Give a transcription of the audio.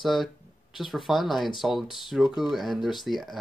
So just for fun, I installed Sudoku, and there's the